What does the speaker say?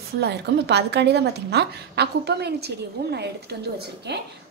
ஃபுல்லாக இருக்கும். இப்போ அதுக்காண்டி தான் பார்த்திங்கன்னா நான் குப்பைமேனி செடியவும் நான் எடுத்துகிட்டு வந்து வச்சுருக்கேன்.